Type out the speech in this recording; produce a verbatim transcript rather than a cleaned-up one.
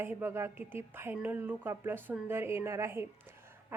आहे बघा, किती फायनल लुक आपला सुंदर येणार आहे.